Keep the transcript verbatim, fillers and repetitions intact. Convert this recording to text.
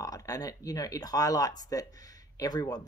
And it, you know, it highlights that everyone's